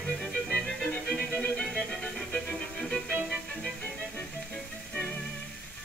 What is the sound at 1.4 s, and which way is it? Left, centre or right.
Music, left.